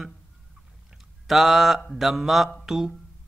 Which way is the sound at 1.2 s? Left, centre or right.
Centre.